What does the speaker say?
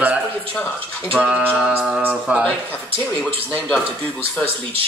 Free of charge, including the Charlie's Place, the main cafeteria, which was named after Google's first lead.